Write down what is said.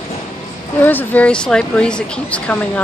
There is a very slight breeze that keeps coming up.